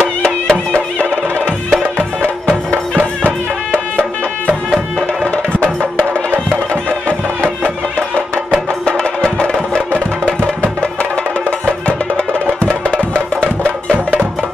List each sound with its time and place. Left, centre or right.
0.2 s music: centre
0.7 s music: left
2.7 s music: right
8.8 s music: centre
13.4 s music: left